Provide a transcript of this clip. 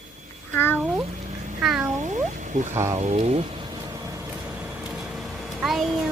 เขา เขา ภูเขา ไอ